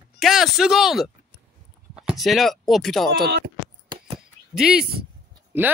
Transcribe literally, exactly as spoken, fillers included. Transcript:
quinze secondes. C'est là. Oh putain, attends. dix, neuf.